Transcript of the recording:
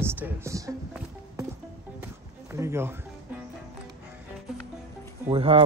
Stairs. There you go. We have.